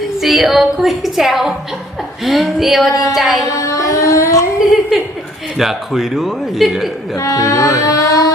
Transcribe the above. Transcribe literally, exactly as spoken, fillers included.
ซี อี โอ คุยแซว ซี อี โอ ดีใจ อยากคุยด้วย อยากคุยด้วย